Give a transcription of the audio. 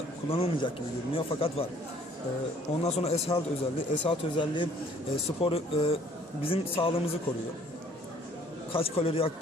Kullanılmayacak gibi görünüyor fakat var. Ondan sonra S-Health özelliği. S-Health özelliği spor bizim sağlığımızı koruyor. Kaç kalori.